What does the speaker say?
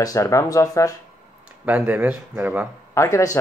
Arkadaşlar, ben Muzaffer. Ben Demir. Merhaba. Arkadaşlar.